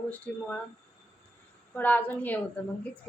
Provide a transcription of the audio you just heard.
गोष्टीमुळं थोडं अजून हे होतं मग.